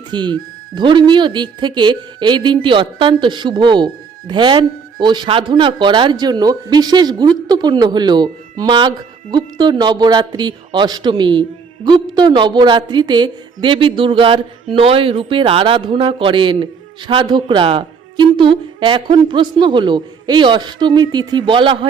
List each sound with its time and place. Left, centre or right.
0.1 s a woman's voice: centre